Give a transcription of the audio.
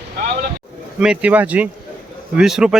मेथी भाजी 20 रुपये.